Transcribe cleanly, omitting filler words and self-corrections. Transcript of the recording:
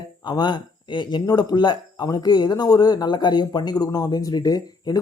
அவன் என்னோட புள்ள, அவனுக்கு எதனா ஒரு நல்ல காரியம் பண்ணி கொடுக்கணும் அப்படின்னு சொல்லிட்டு.